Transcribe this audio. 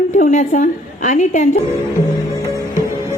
ठेवण्याचा आणि त्यांच्या.